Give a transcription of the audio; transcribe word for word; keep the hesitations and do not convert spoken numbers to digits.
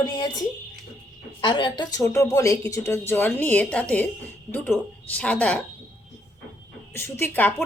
নিয়েছি। আরও একটা ছোট বলে কিছুটা জল নিয়ে তাতে দুটো সাদা সুতি কাপড়।